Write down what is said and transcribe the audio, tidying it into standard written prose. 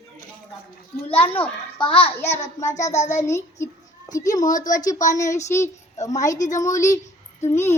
मुलांनो, पहा, या रत्नाच्या दादांनी किती महत्त्वाची पाण्याविषयी माहिती जमवली. तुम्ही.